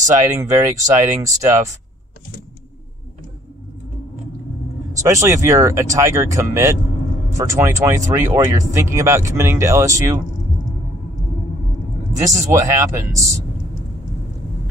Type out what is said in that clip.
Exciting, very exciting stuff. Especially if you're a Tiger commit for 2023 or you're thinking about committing to LSU. This is what happens.